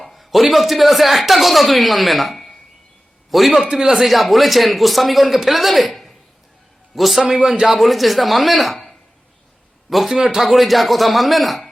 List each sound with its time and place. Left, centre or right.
0.0 s a man's voice: centre
3.6 s speech: centre
3.9 s speech: centre